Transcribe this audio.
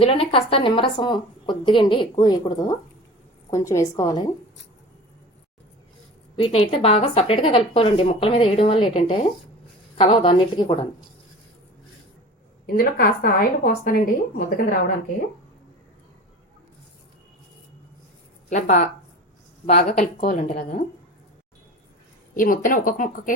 ఇందులోనే కాస్త నిమ్మరసం కొద్దిగా అండి, ఎక్కువ వేయకూడదు, కొంచెం వేసుకోవాలి. వీటిని అయితే బాగా సపరేట్గా కలుపుకోవాలండి. ముక్కల మీద వేయడం వల్ల ఏంటంటే కలవదు అన్నిటికీ కూడా. ఇందులో కాస్త ఆయిల్ పోస్తానండి ముద్ద కింద రావడానికి. ఇలా బాగా కలుపుకోవాలండి. ఇలాగా ఈ ముద్దని ఒక్కొక్క ముక్కకి.